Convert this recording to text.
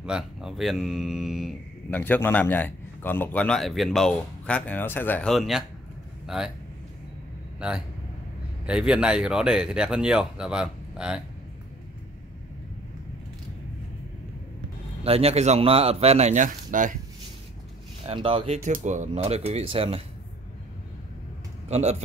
Vâng, nó viền đằng trước nó làm nhảy. Còn một cái loại viền bầu khác thì nó sẽ rẻ hơn nhé. Đấy. Đây. Cái viền này thì nó để thì đẹp hơn nhiều. Dạ vâng. Đấy. Đây nhá, cái dòng loa Advance này nhá. Đây. Em đo kích thước của nó để quý vị xem này. Con